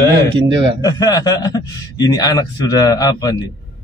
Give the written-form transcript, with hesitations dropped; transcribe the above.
Mungkin juga. Ini anak sudah apa ni?